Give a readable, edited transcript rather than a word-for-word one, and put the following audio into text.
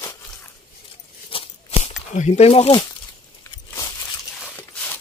Hintayin mo ako.